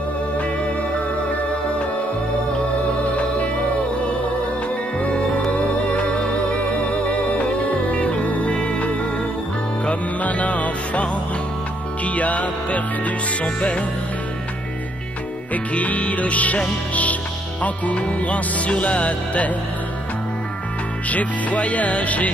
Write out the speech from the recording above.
Comme un enfant qui a perdu son père et qui le cherche en courant sur la terre. J'ai voyagé.